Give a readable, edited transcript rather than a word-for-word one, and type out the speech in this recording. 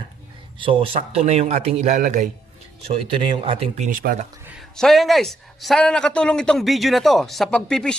So sakto na yung ating ilalagay. So ito na yung ating finished product. So ayan guys, sana nakatulong itong video na to sa pagpipish.